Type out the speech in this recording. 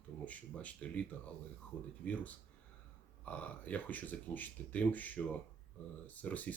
Тому що, бачите, літо, але ходить вірус. А я хочу закінчити тим, що це російська.